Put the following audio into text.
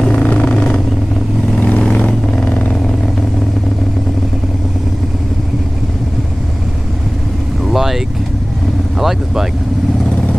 I like this bike.